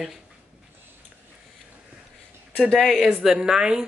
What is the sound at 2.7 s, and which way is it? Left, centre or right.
Speech, centre.